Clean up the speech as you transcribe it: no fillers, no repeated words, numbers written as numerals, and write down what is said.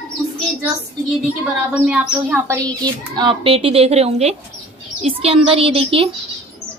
उसके जस्ट ये देखिए बराबर में आप लोग यहाँ पर एक ये पेटी देख रहे होंगे, इसके अंदर ये देखिए।